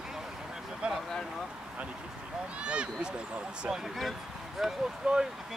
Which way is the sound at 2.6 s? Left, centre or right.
Right.